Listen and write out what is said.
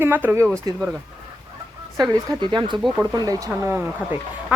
मात्र व्यवस्थित बरं का, सगळीच खाते ते. आमचं बोकड पण लई छान खाते.